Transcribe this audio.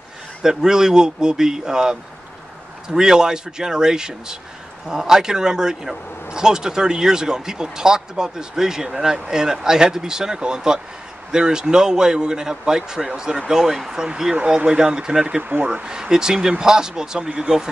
That really will be realized for generations. I can remember, close to 30 years ago, and people talked about this vision, and I had to be cynical and thought, there is no way we're going to have bike trails that are going from here all the way down to the Connecticut border. It seemed impossible that somebody could go from